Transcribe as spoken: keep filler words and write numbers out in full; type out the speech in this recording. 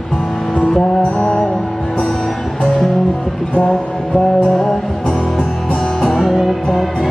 And I can only think about, about us. I about.